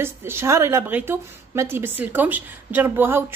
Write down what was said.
شهر الا بغيتو ما تيبسلكمش. جربوها.